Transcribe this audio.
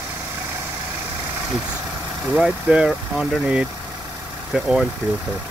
It's right there underneath the oil filter.